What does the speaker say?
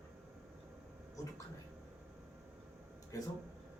오독하나요. 그래서.